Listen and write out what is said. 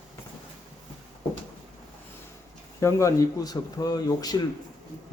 현관 입구서부터 욕실.